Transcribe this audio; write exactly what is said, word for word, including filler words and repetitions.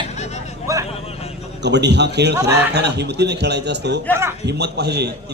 कबड्डी हा खेळ खऱ्या अर्थानं हिमतीने खेळायचा असतो. हिंमत पाहिजे.